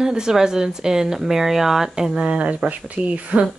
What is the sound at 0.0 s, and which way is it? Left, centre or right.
Speech, centre.